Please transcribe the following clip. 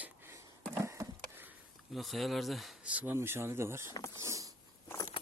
Böyle kayalarda sıvanmış hali de var.